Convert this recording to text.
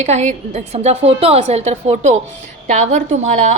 काही समजा फोटो असेल तर फोटो त्यावर तुम्हाला.